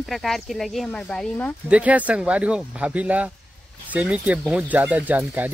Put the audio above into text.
प्रकार के लगे हमर बारी म। देखे संगवारी हो, भाभी ला सेमी के बहुत ज्यादा जानकारी।